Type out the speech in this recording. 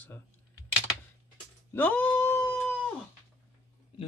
Ça. Non!